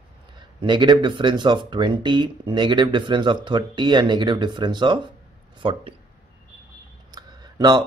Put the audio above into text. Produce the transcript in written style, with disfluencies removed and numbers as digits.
Negative difference of 20, negative difference of 30 and negative difference of 40. Now